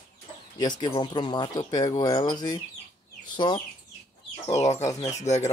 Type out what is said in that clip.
E as que vão pro mato eu pego elas e só coloco elas nesse degrau.